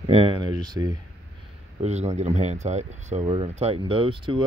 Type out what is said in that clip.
And as you see, we're just gonna get them hand tight. So we're gonna tighten those two